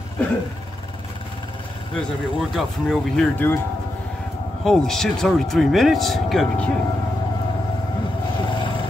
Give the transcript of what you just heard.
There's gonna be a workout for me over here, dude. Holy shit, it's already 3 minutes? You gotta be kidding.